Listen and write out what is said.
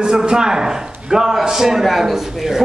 Of time, God sent Poured out his spirit.